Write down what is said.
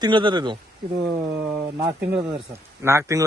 ತಿಂಗಳದ ಇದು? ಇದು 4 ತಿಂಗಳದ ಸರ್. 4 ತಿಂಗಳ.